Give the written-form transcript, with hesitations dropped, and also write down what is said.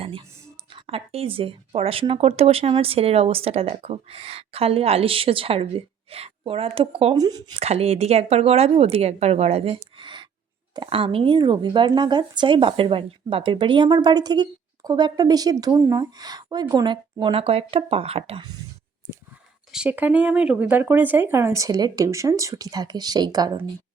আর এই যে পড়াশোনা করতে বসে আমার ছেলের অবস্থাটা দেখো, খালি আলিস্য ছাড়বে, পড়া তো কম, খালি এদিকে একবার গড়াবে ওদিকে একবার গড়াবে। তা আমি রবিবার নাগাদ যাই বাপের বাড়ি। বাপের বাড়ি আমার বাড়ি থেকে খুব একটা বেশি দূর নয়, ওই গোনা গোনা কয়েকটা পা হাঁটা। তো সেখানেই আমি রবিবার করে যাই, কারণ ছেলের টিউশন ছুটি থাকে সেই কারণে।